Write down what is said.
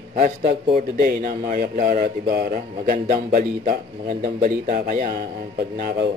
Hashtag for today ng Maria Clara at Ibarra. Magandang balita. Magandang balita kaya ang pagnakaw.